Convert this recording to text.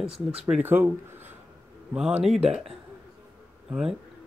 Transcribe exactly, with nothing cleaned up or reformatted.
It looks pretty cool, but I don't need that. All right.